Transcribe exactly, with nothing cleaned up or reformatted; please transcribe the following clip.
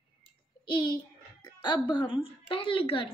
एक अब हम पहली गाड़ी।